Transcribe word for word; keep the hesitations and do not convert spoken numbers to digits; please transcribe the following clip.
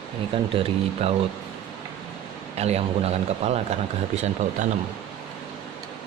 Ini kan dari baut L yang menggunakan kepala karena kehabisan baut tanam.